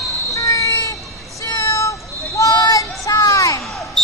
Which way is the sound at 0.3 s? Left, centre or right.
Left.